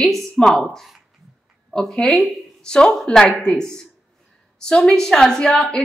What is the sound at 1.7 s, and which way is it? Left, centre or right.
A woman's voice, centre.